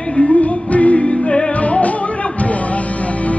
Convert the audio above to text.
You'll be the only one.